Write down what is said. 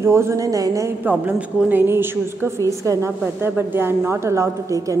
रोज़ उन्हें नए नए प्रॉब्लम्स को, नए नए इश्यूज़ को फेस करना पड़ता है, but they are not allowed to take any।